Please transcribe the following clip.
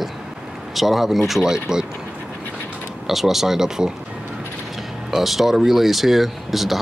So I don't have a neutral light, but that's what I signed up for. Starter relay is here. This is the